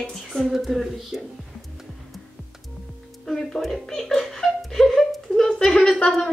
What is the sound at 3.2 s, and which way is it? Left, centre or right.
Speech, centre.